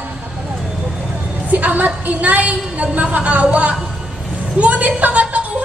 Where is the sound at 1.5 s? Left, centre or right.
Right.